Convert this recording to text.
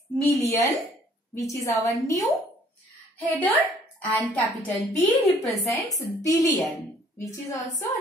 Million, which is our new header, and capital B represents billion, which is also